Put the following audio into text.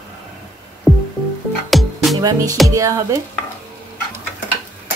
এবার মিশিয়ে দেওয়া হবে।